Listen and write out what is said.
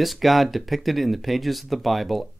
This God depicted in the pages of the Bible.